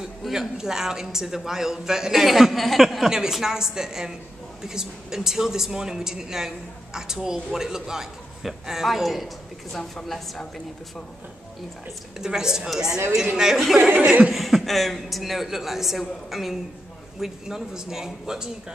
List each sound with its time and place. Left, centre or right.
0.3 s a woman's voice: centre
12.2 s a woman's voice: centre
14.0 s chuckle: right
14.3 s a man's voice: centre